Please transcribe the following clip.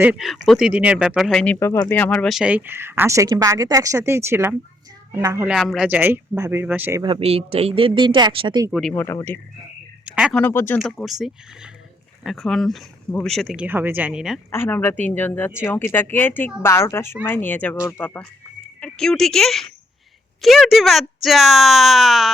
প্রতিদিনের ব্যাপার হয়। নিপা ভাবি আমার বাসায় আসে, কিংবা আগে তো একসাথেই ছিলাম, না হলে আমরা যাই ভাবির বাসায়। ভাবি ঈদের দিনটা একসাথেই করি মোটামুটি, এখনো পর্যন্ত করছি। এখন ভবিষ্যতে কি হবে জানি না। এখন আমরা তিনজন যাচ্ছি। অঙ্কিতাকে ঠিক 12টার সময় নিয়ে যাবে ওর পাপা। আর কিউটিকে, কিউটি বাচ্চা।